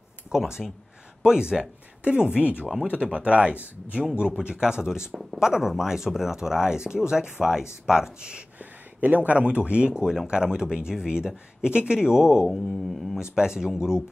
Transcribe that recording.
Como assim? Pois é, teve um vídeo há muito tempo atrás de um grupo de caçadores paranormais, sobrenaturais, que o Zack faz parte. Ele é um cara muito rico, ele é um cara muito bem de vida e que criou uma espécie de um grupo.